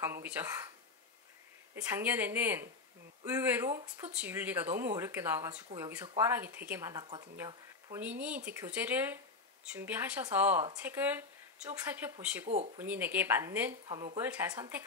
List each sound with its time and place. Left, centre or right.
0.0 s speech: centre
1.8 s speech: centre
12.4 s speech: right
12.7 s speech: centre